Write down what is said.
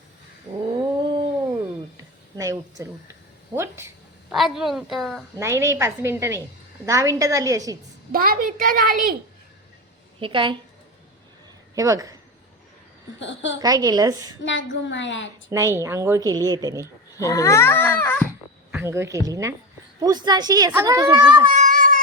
उठ. नाही, उठ, चल उठ उठ. 5 मिनिटं. नाही नाही, 5 मिनिटं नाही, 10 मिनिटं झाली अशीच. 10 मिनिटं झाली. हे काय? हे बघ, काय केलंस? नागू महाराज. नाही, आंघोळ केली आहे त्याने. आंघोळ केली ना. पूस अशी, असं नको झोपू जा.